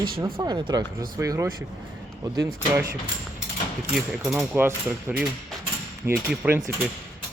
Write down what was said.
Ну, файний трактор, за свої гроші. Один з кращих таких економ-класу тракторів, які, в принципі,